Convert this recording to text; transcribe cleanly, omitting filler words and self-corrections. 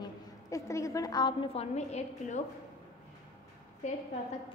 इस तरीके से आप अपने फ़ोन में एक क्लॉक सेट कर सकते।